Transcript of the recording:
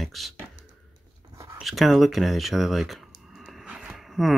Just kind of looking at each other like,